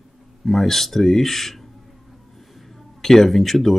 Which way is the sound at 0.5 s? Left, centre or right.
Centre.